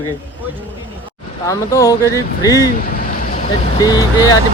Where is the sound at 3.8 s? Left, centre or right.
Centre.